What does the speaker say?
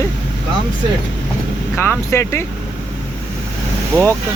Kamset. Kamset. Walk.